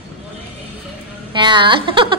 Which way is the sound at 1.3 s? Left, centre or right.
Centre.